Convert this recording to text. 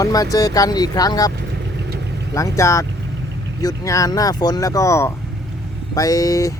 มาเจอกันอีกครั้งครับ หลังจาก หยุดงานหน้าฝนแล้วก็ ไป